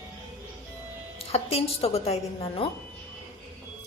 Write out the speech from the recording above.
10 inch ತೊಗೋತಾ ಇದ್ದೀನಿ ನಾನು.